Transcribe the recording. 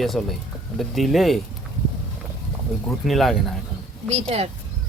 চলে, ওটা দিলে ওই ঘুটনি লাগে না এখন। বিটার।